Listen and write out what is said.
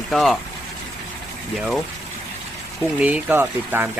ก็ เดี๋ยว พรุ่งนี้ก็ติดตามกัน